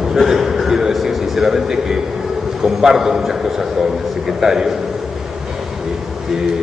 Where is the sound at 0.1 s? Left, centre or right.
Centre.